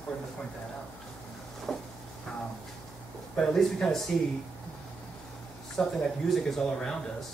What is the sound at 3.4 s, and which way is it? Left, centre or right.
Speech, centre.